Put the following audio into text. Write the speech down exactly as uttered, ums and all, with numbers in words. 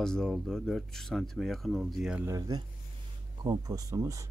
Fazla olduğu, dört buçuk santime yakın olduğu yerlerde kompostumuz.